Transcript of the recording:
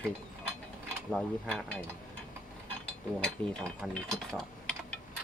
Click 125i ตัวปี 2012